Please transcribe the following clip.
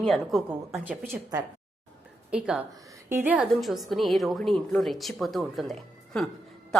అనుకోకు అని చెప్పి చెప్తారు. ఇక ఇదే అదును చూసుకుని రోహిణి ఇంట్లో రెచ్చిపోతూ ఉంటుంది.